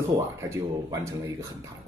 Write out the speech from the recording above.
后啊，他就完成了一个很大的。